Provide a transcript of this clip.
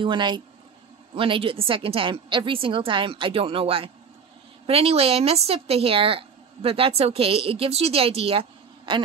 When I do it the second time, every single time, I don't know why. But anyway, I messed up the hair, but that's okay. It gives you the idea. And